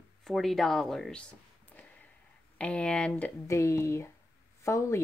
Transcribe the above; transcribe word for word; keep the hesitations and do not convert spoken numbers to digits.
forty dollars. And the folio.